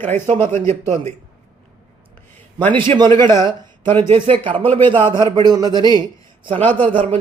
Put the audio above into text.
క్రైస్తవ మతం చెప్తోంది. మనిషి మనుగడ తను చేసే కర్మల మీద ఆధారపడి ఉన్నదని సనాతన ధర్మం.